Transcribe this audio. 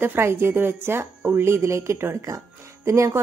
Fry ചെയ്ത് വെച്ച ഉള്ളി ഇതിലേക്ക് ഇട്ട് കൊടുക്കാം. ഇത് ഞാൻ